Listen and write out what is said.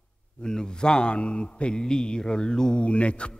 În van pe liră lunec.